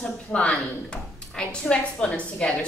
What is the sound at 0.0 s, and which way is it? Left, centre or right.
Speech, centre.